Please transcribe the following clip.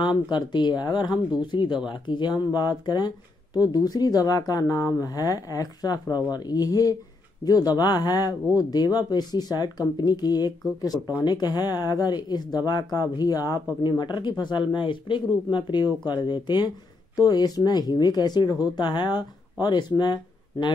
काम करती है। अगर हम दूसरी दवा की जब हम बात करें तो दूसरी दवा का नाम है एक्स्ट्रा फ्लावर। यह जो दवा है वो देवा पेस्टिसाइड कंपनी की एक टॉनिक है। अगर इस दवा का भी आप अपनी मटर की फसल में स्प्रे के रूप में प्रयोग कर देते हैं तो इसमें ह्यूमिक एसिड होता है और इसमें।